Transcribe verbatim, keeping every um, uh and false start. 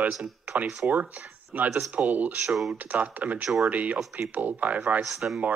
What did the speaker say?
twenty-four. Now, this poll showed that a majority of people, by a very slim margin,